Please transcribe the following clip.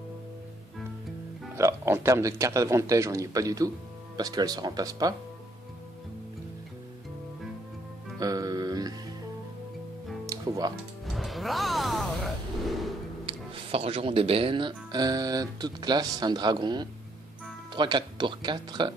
Alors, en termes de carte avantage, on n'y est pas du tout, parce qu'elle ne se remplace pas. Faut voir. Forgeron d'ébène, toute classe, un dragon, 3-4 pour 4.